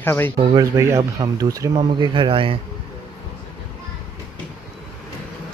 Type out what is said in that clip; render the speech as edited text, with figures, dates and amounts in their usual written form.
हाँ भाई ओवर्स भाई, अब हम दूसरे मामू के घर आए हैं।